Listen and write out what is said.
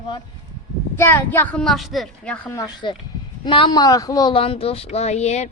Var. Gəl, yaxınlaşdır, yaxınlaşdır. Mənim maraqlı olan dostlar yer.